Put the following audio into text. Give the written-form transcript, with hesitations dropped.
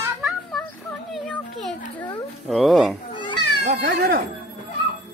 हो।